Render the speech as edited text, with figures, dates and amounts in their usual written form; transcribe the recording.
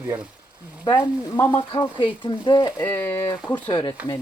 Diyelim. Ben Mamak Halk Eğitim'de kurs öğretmeniyim.